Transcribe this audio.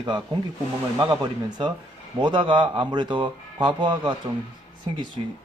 공기구멍을 막아버리면서 모터가 아무래도 과부하가 좀 생길 수.